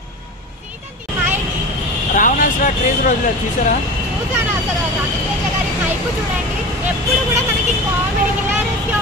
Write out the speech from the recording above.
Hi అండి. Ravanasura trace రోజులో చూసారా? చూసాను. అసలు రవితేజ గారి హైప్ చూడండి, ఎప్పుడు కూడా మనకి కామెడీ హిలారియస్ గా.